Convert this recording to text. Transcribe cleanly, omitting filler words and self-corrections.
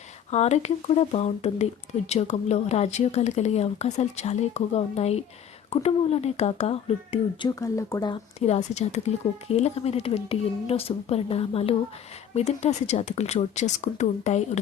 ఆరోగ్యం కూడా బాగుంటుంది. ఉద్యోగంలో రాజయోగాలు కలిగే అవకాశాలు చాలా ఎక్కువగా ఉన్నాయి. కుటుంబంలోనే కాక వృత్తి ఉద్యోగాల్లో కూడా ఈ రాశి జాతకులకు కీలకమైనటువంటి ఎన్నో శుభ పరిణామాలు మిథున రాశి జాతకులు చోటు చేసుకుంటూ ఉంటాయి.